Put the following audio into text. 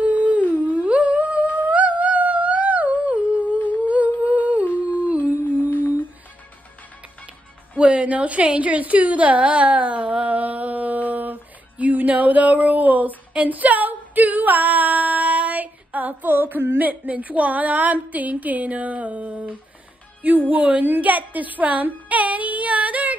We're no strangers to love. You know the rules, and so do I. A full commitment's what I'm thinking of. You wouldn't get this from any other.